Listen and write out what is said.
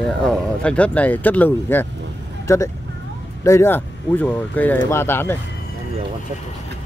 Ở Thạch Thất này chất lử nha. Chất đấy. Đây nữa à? Ui rồi, cây này 38 này. Nhiều con chất.